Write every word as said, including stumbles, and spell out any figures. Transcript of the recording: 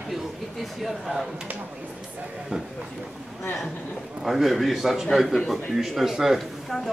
You. It is your house. Ajde, vi sačekajte, potpišite se.